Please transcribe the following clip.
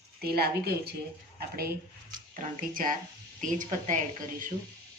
તેલ આવી ગયું છે. આપણે 3થી 4 તેજ પત્તા એડ કરીશું.